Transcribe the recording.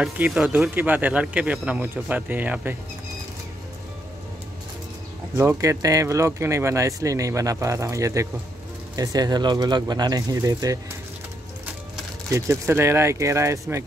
लड़की तो दूर की बात है, लड़के भी अपना मुंह छुपाते हैं यहाँ पे। लोग कहते हैं व्लॉग क्यों नहीं बना, इसलिए नहीं बना पा रहा हूँ। ये देखो ऐसे ऐसे लोग व्लॉग बनाने नहीं देते। ये चिप्स ले रहा है, कह रहा है इसमें।